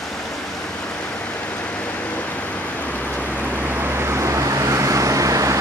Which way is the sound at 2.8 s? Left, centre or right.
Left.